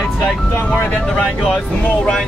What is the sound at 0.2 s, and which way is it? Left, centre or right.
Speech, left.